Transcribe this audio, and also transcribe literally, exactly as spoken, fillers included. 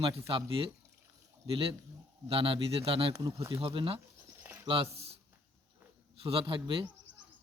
মাটি চাপ দিয়ে দিলে দানা, বীজের দানার কোনো ক্ষতি হবে না, প্লাস সোজা থাকবে।